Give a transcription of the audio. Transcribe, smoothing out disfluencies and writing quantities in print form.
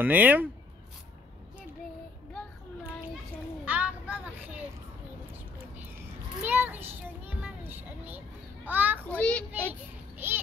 כן, בערך מהראשונים. 4.5. מי הראשונים הראשונים או האחרונים?